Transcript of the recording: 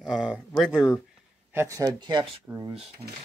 Regular hex head cap screws.